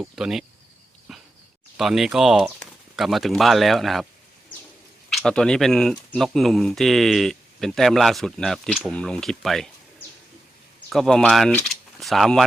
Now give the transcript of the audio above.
ตัวนี้ ตอนนี้ก็กลับมาถึงบ้านแล้วนะครับ ก็ตัวนี้เป็นนกหนุ่มที่เป็นแต้มล่าสุดนะครับ ที่ผมลงคลิปไป ก็ประมาณ 3 วัน